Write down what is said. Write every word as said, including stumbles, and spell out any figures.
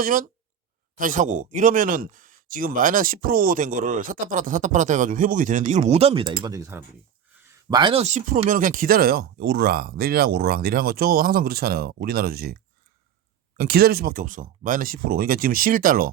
떨어지면 다시 사고 이러면은 지금 마이너스 십 퍼센트 된 거를 샀다 팔았다 샀다 팔았다 해가지고 회복이 되는데 이걸 못 합니다. 일반적인 사람들이. 마이너스 십 퍼센트면 그냥 기다려요. 오르락 내리락 오르락 내리락 거 저거 항상 그렇잖아요. 우리나라 주식. 그냥 기다릴 수밖에 없어. 마이너스 십 퍼센트. 그러니까 지금 십일 달러.